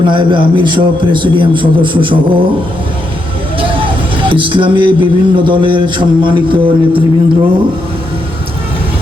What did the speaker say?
নায়েবে আমির সহ প্রেসিডিয়াম সদস্য সহ ইসলামী বিভিন্ন দলের সম্মানিত নেতৃবৃন্দ।